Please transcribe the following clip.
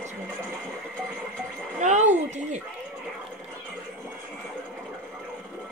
No, dang it.